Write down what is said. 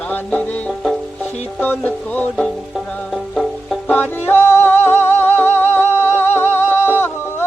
প্রাণ রে শীতল করি প্রাণ। হরি।